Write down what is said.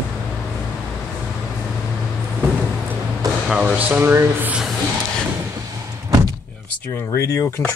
Power sunroof. You have steering radio control.